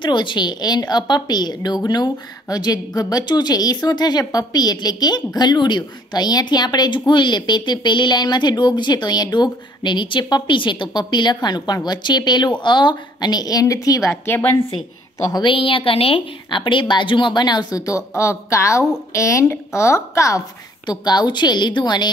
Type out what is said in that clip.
છે and a puppy, ડોગનું જે બચ્ચું છે એ શું થશે? પપ્પી એટલે કે ગલુડિયું. તો અહીંયાથી આપણે જ જોઈ લે, પેલી લાઈનમાંથી ડોગ છે તો અહીંયા ડોગ અને નીચે પપ્પી છે તો પપ્પી લખવાનું, પણ વચ્ચે પેલું અ અને એન્ડથી વાક્ય બનશે. તો હવે અહીંયા કને આપણે બાજુમાં બનાવશું તો a cow and a calf. તો કાઉ છે લીધું અને.